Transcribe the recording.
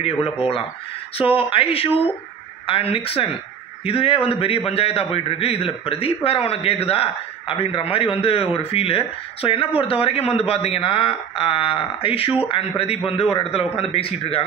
வீடியோக்குள்ளே போகலாம். So Aishu and Nixon இதுவே வந்து பெரிய பஞ்சாயத்தாக போயிட்டுருக்கு. இதில் பிரதீப் வேறு உனக்கு கேட்குதா அப்படின்ற மாதிரி வந்து ஒரு ஃபீலு. ஸோ என்னை பொறுத்த வரைக்கும் வந்து பார்த்தீங்கன்னா ஐஷு அண்ட் பிரதீப் வந்து ஒரு இடத்துல உட்காந்து பேசிகிட்டு இருக்காங்க.